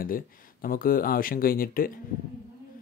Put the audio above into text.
നമുക്ക് ആവശ്യം കഴിഞ്ഞിട്ട്.